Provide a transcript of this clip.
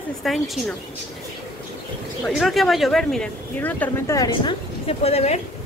Está en chino. Yo creo que va a llover, miren. Viene una tormenta de arena. ¿Sí se puede ver?